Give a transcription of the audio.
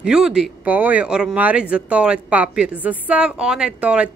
Ljudi, pa ovo je ormarić za toalet papir, za sav onaj toalet.